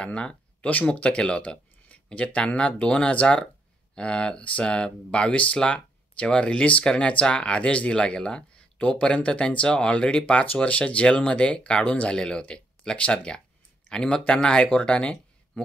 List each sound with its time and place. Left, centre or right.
0.0 s speech: left
12.1 s speech: centre